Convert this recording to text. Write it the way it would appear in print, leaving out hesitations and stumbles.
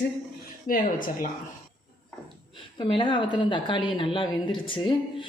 வேக வச்சிடலாம். இப்போ மிளகா வத்தலும் தக்காளியும் நல்லா வெந்துருச்சு.